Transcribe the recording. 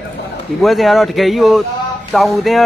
ဒီပွဲစဉ်ကတော့တကယ်ကြီးကိုတောင်ငူသင်း။